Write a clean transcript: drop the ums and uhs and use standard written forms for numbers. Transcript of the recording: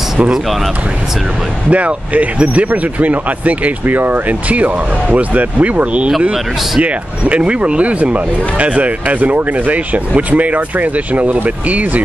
Has gone up pretty considerably. Now, the difference between, I think, HBR and TR was that we were losing letters. Yeah, and we were losing money as an organization, which made our transition a little bit easier.